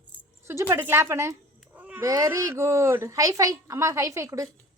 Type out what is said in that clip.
சுஜு பாட்டு கிளாப் பண்ணு. Very good. Hi-fi அம்மா, ஹைஃபை கொடு.